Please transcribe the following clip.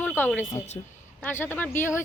কংগ্রেসের। আচ্ছা। তার সাথে আমার বিয়ে হয়েছে।